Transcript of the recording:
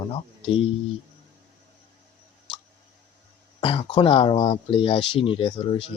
နော်ဒီခုနကတော့ player ရှိနေတယ်ဆိုလို့ရှိ